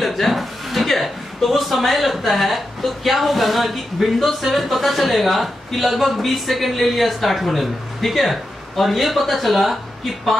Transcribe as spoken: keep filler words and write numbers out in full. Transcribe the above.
लग जाए, ठीक है, तो वो समय लगता है। तो क्या होगा ना कि विंडोज सेवन पता चलेगा कि लगभग बीस सेकंड ले लिया स्टार्ट होने में, ठीक है, और ये पता चला कि।